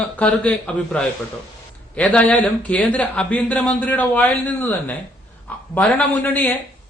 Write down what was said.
ഖർഗെ അഭിപ്രായപ്പെട്ടു. ഏതായാലും കേന്ദ്ര ആഭ്യന്തരമന്ത്രിയുടെ വായിൽ നിന്ന് തന്നെ ഭരണമുന്നണിയെ